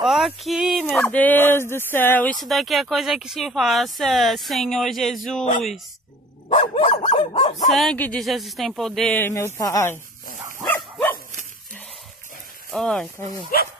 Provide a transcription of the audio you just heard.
Ó aqui, meu Deus do céu. Isso daqui é coisa que se faça, Senhor Jesus. Sangue de Jesus tem poder, meu Pai. Ai, caiu.